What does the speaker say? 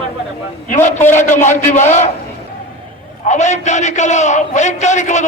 ಇವತ್ತು ಹೋರಾಟ ಮಾಡ್ತೀವ? ಅವೈಜ್ಞಾನಿಕ, ವೈಜ್ಞಾನಿಕವಾದ.